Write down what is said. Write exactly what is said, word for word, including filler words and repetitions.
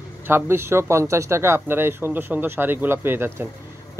ছাব্বিশশো পঞ্চাশ টাকা আপনারা এই সুন্দর সুন্দর শাড়িগুলো পেয়ে যাচ্ছেন।